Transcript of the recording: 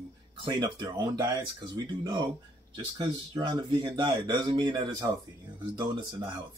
clean up their own diets, because we do know just because you're on a vegan diet doesn't mean that it's healthy, because donuts are not healthy.